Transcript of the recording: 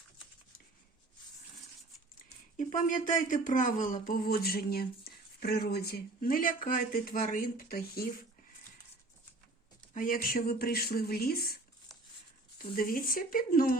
І пам'ятайте правила поводження в природі. Не лякайте тварин, птахів. А якщо ви прийшли в ліс, то дивіться під ноги.